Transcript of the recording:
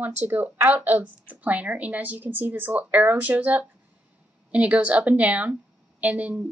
Want to go out of the planner, and as you can see, this little arrow shows up and it goes up and down, and then